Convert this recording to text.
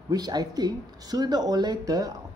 Which I think sooner or later.